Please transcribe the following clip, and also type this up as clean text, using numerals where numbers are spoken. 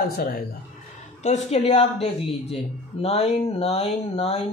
Answer आएगा। तो इसके लिए आप देख लीजिए 9 9 9।